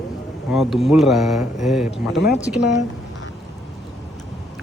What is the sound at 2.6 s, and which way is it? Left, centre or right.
Speech, left.